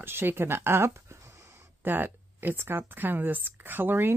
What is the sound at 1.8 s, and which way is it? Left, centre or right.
Speech, right.